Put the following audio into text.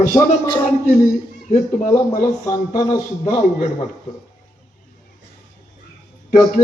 कशानं मारहाण केली हे तुम्हाला मला सांगताना सुद्धा अवघड वाटतं. त्यातले.